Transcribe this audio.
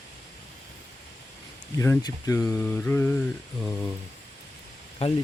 이런 집들을 관리.